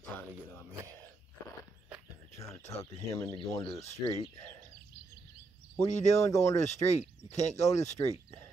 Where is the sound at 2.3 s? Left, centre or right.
Centre.